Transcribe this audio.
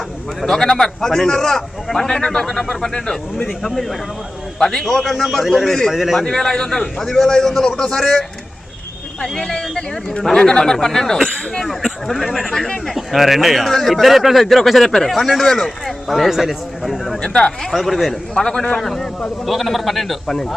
Token number 10.5. 12, token number 12. 10. Token number 9. 10,500. 10,500 ఒకటోసారి. 10,500 ఎవరు? Token number 12. రెండు. ఇద్దరు చెప్పారు సార్, ఇద్దరు ఒకసారి చెప్పారు. 12,000. ఎంత? 11,000. 11,000 madam. Token number 12. 12.